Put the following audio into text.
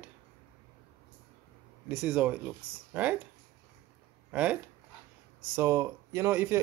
This is how it looks, right? Right? So, you know, if you